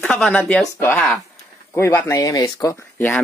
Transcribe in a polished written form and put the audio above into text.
बना दिया उसको। हाँ कोई बात नहीं है, मैं इसको यहाँ।